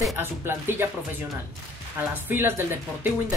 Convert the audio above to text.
A su plantilla profesional, a las filas del Deportivo Independiente.